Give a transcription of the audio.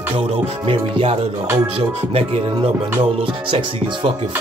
Dodo, Marietta the Hojo, naked in the Manolos, sexy as fucking.